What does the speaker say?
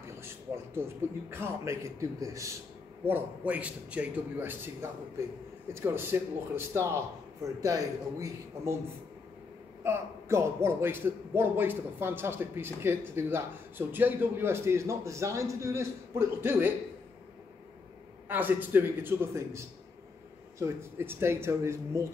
Fabulous what it does, but you can't make it do this. What a waste of JWST that would be. It's got to sit and look at a star for a day, a week, a month. Oh God, what a waste of a fantastic piece of kit to do that. So JWST is not designed to do this, but it'll do it as it's doing its other things. So its data is